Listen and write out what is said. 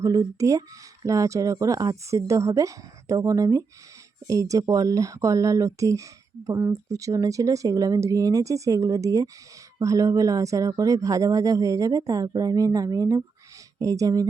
হলুদ দিয়ে লাড়াচাড়া করে আধ সিদ্ধ হবে। তখন আমি এই যে করলা লতি কুচোনো ছিল সেগুলো আমি ধুয়ে এনেছি, সেগুলো দিয়ে ভালোভাবে লাড়াচাড়া করে ভাজা ভাজা হয়ে যাবে, তারপরে আমি নামিয়ে নেব। এই যে আমি।